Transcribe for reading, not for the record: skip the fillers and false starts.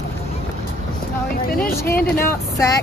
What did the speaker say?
Now we finished handing out sacks.